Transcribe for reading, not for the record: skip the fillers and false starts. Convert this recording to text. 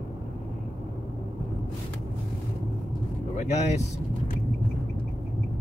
Alright guys.